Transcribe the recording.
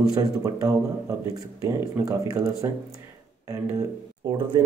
Full size दुपट्टा होगा, आप देख सकते हैं। इसमें काफ़ी कलर्स हैं। एंड ऑर्डर देने।